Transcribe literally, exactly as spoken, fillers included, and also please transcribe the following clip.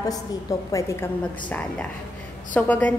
Tapos dito, pwede kang magsala. So, kaganda.